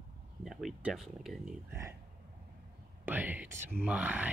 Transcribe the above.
Now we definitely gonna need that. But it's my